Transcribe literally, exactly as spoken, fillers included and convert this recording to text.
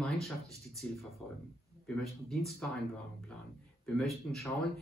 Gemeinschaftlich die Ziele verfolgen. Wir möchten Dienstvereinbarungen planen. Wir möchten schauen,